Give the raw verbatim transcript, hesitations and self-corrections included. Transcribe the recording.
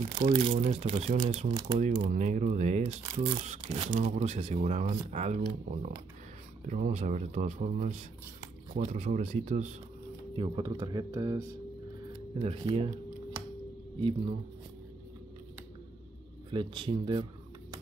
El código en esta ocasión es un código negro de estos, que eso no me acuerdo si aseguraban algo o no. Pero vamos a ver de todas formas. Cuatro sobrecitos, digo cuatro tarjetas, energía, Hipno, Fletchinder.